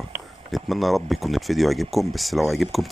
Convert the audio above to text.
نتمنى يا رب يكون الفيديو عجبكم، بس لو عجبكم.